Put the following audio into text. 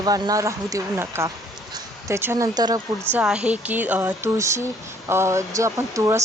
देवांना राहू देऊ नका. त्याच्यानंतर पुढचं आहे की तुळशी, जो आपण तुळस.